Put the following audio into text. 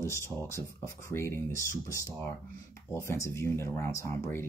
This talks of creating this superstar offensive unit around Tom Brady.